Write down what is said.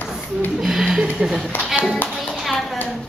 And we have